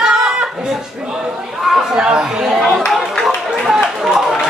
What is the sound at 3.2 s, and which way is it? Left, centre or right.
Chatter, centre.